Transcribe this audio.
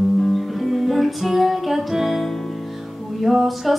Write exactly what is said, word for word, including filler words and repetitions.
I en till gardin och jag ska.